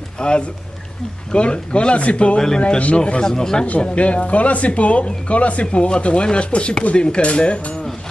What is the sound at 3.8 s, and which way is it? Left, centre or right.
Speech, left.